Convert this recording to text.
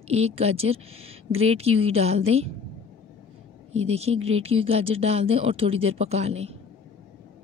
एक गाजर ग्रेट की हुई डाल दें। ये देखिए, ग्रेट की हुई गाजर डाल दें और थोड़ी देर पका लें।